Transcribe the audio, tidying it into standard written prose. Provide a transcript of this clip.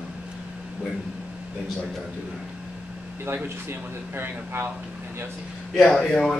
when things like that do happen. You like what you're seeing with the pairing of Hal and Yossi? Yeah, you know, and